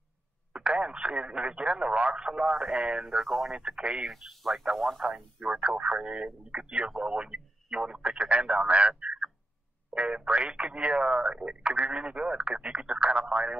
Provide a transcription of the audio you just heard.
Depends. If they get in the rocks a lot and they're going into caves, like that one time you were too afraid and you could see your bubble and you wouldn't stick your hand down there. Braid could be really good because you could just kind of find it.